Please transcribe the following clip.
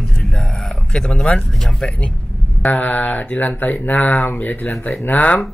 Alhamdulillah. Oke teman-teman, udah nyampe nih. Nah, di lantai 6 ya, di lantai 6.